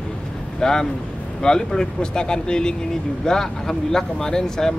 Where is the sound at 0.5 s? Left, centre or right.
Centre.